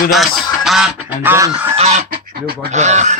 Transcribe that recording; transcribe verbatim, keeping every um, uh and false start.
Do this and then you go.